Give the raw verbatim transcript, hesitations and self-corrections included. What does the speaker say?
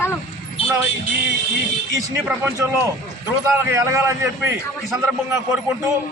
ఉన్న ఈ ఈ ఈ సినీ ప్రపంచంలో ధృవతారగా ఎలగాలని చెప్పి ఈ సందర్భంగా కోరుకుంటూ.